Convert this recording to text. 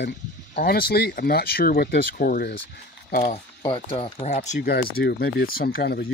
And honestly, I'm not sure what this cord is, but perhaps you guys do. Maybe it's some kind of a